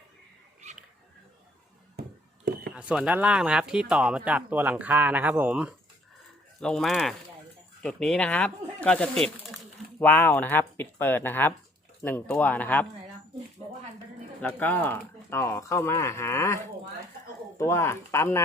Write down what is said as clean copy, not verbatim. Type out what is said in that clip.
ส่วนด้านล่างนะครับที่ต่อมาจากตัวหลังคานะครับผม ลงมา จุดนี้นะครับ ก็จะติด วาล์วนะครับ ปิดเปิดนะครับ1ตัวนะครับ แล้วก็ต่อเข้ามาหา ตัวปั๊มน้ำ